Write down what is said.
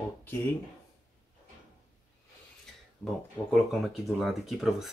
Ok. Bom, vou colocar uma aqui do lado aqui para vocês.